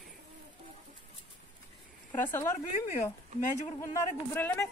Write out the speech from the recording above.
Pırasalar büyümüyor. Mecbur bunları gübrelemek.